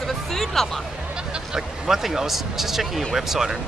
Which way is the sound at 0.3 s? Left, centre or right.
Centre.